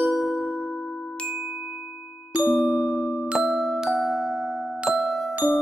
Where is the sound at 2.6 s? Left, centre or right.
Centre.